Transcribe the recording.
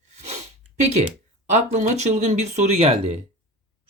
Peki, aklıma çılgın bir soru geldi.